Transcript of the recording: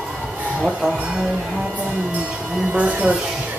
What the hell happened? I'm British.